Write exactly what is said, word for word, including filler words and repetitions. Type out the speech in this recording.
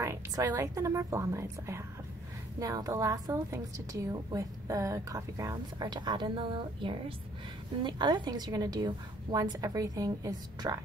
Alright, so I like the number of llamas I have. Now the last little things to do with the coffee grounds are to add in the little ears. And the other things you're gonna do once everything is dry.